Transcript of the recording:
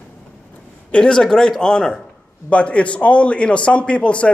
It is a great honor, but it's only, some people say